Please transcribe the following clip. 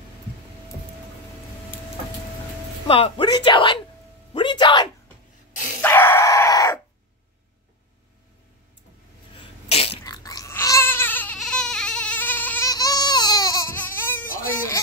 Ma, what are you doing? What are you doing?